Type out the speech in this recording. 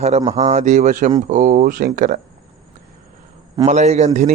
Hara Mahadeva Shambho Shankara. మలయగంధిని.